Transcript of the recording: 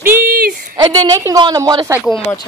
These. And then they can go on the motorcycle one more time.